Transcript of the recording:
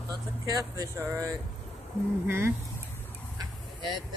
That's a catfish, alright. Mm-hmm.